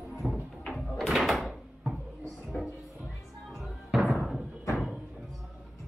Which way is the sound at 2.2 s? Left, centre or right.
Centre.